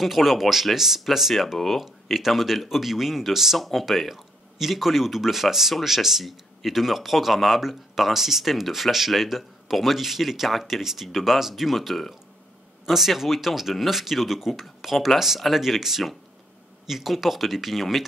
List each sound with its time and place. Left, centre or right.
0.0 s speech: centre